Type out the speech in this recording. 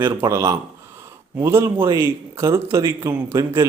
ஏற்படலாம். முதல் முறை கருத்தரிக்கும் பெண்கள்.